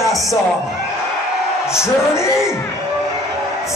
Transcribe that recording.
Last song, Journey.